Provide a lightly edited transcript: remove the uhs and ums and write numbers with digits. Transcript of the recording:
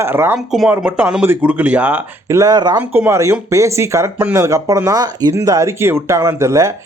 ராம்குமார் மட்டும் அனுமதி கொடுக்கலையா, இல்லை ராம்குமாரையும் பேசி கரெக்ட் பண்ணதுக்கு அப்புறம் தான் இந்த அறிக்கையை விட்டாங்களான்னு தெரியல.